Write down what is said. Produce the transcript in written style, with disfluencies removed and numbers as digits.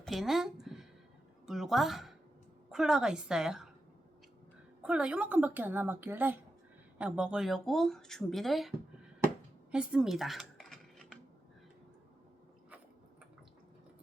옆에는 물과 콜라가 있어요. 콜라 요만큼밖에 안 남았길래 그냥 먹으려고 준비를 했습니다.